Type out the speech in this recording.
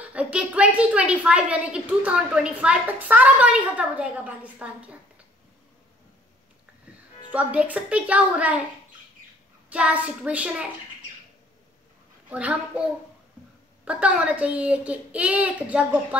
कि 2025 यानी कि 2025 तक सारा पानी खत्म हो जाएगा पाकिस्तान के अंदर। तो आप देख सकते हैं क्या हो रहा है, क्या सिचुएशन है। और हमको पता होना चाहिए कि एक जग।